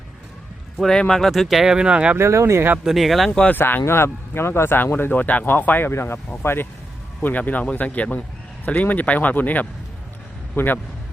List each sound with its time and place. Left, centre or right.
0.8 s speech: centre
1.3 s speech: centre
2.1 s speech: right
2.9 s speech: centre
3.5 s speech: left
5.9 s speech: left
7.2 s a man's voice: left